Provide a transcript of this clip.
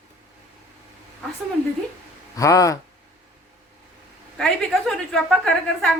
असं म्हणले ती? हा. काही बी का सोनूची बाप्पा, खरं खरं सांग.